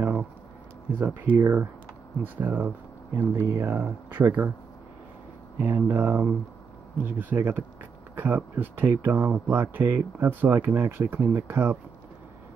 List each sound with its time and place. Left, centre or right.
0.0 s a sound: centre
0.9 s speech: right
1.3 s speech: right
2.2 s speech: right
3.4 s speech: right
3.8 s speech: right
5.6 s speech: right